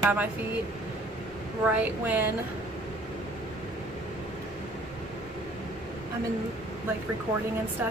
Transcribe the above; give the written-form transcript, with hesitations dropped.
By my feet right when I'm in like recording and stuff.